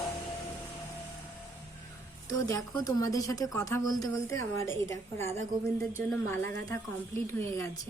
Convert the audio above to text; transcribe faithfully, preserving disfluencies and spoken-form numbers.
তো দেখো, তোমাদের সাথে কথা বলতে বলতে আমার এই দেখো রাধা গোবিন্দের জন্য মালা গাঁথা কমপ্লিট হয়ে গেছে।